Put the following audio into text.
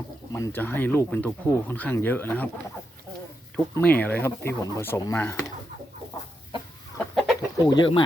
มันจะให้ลูกเป็นตัวผู้ค่อนข้างเยอะนะครับ ทุกแม่เลยครับที่ผมผสมมา ตัวผู้เยอะมาก